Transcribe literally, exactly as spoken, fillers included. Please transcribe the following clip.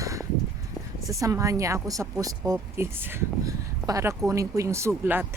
Sasamahan niya ako sa post office para kunin ko yung sulat.